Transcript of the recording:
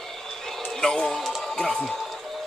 No, get off me.